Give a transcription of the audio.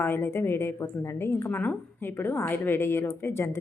Oil అయితే వేడైపోతుందండి. ఇంకా మనం ఇప్పుడు ఆయిల్ వేడయ్యేలోపే జంతికలు.